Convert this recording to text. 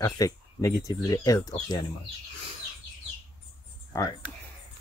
Affect negatively the health of the animal. All right.